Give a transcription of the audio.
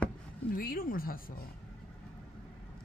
근데 왜 이런 걸 샀어?